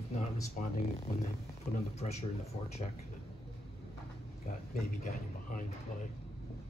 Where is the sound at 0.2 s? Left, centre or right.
Left.